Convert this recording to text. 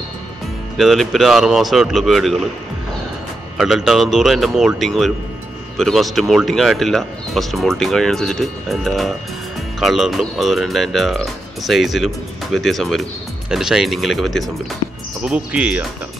പിന്നെ അതുപോലെ ഇപ്പോൾ ഒരു 6 മാസമായിട്ടുള്ള ബേഡുകൾ അഡൾട്ട് ആകും തോറും അതിന്റെ മോൾട്ടിങ് വരും. ഇപ്പോൾ ഒരു ഫസ്റ്റ് മോൾട്ടിങ് ആയിട്ടില്ല. ഫസ്റ്റ് മോൾട്ടിങ് കഴിയുന്നനുസരിച്ചിട്ട് അതിന്റെ കളറിലും അതുപോലെ തന്നെ അതിന്റെ സൈസിലും വ്യത്യാസം വരും, അതിന്റെ ഷൈനിങ്ങിലൊക്കെ വ്യത്യാസം വരും. അപ്പോൾ ബുക്ക് ചെയ്യുക.